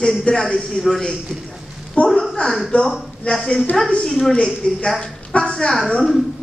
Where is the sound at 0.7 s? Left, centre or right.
Centre.